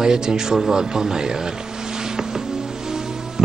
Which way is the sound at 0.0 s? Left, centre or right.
Right.